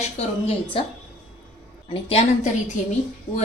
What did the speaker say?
करून घ्यायचा. आणि त्यानंतर इथे मी